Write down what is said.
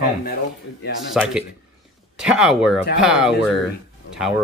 Metal. Yeah, Psychic. Tower of Power. Tower.